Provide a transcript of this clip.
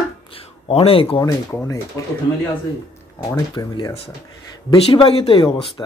অনেক অনেক অনেক কত ফ্যামিলি আছে, অনেক ফ্যামিলি আছে, বেশিরভাগই তো এই অবস্থা।